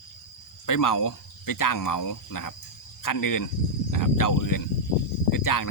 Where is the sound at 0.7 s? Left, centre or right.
Left.